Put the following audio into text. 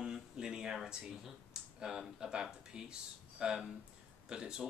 Non-linearity about the piece, but it's also